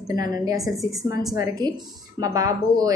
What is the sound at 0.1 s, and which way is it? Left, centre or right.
A woman's voice, centre.